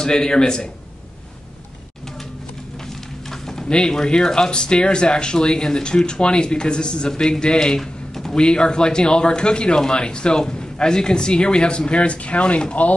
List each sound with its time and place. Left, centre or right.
0.0 s speech: centre
3.3 s a sound: centre
3.6 s speech: left